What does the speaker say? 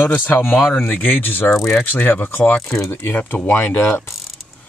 Notice how modern the gauges are. We actually have a clock here that you have to wind up.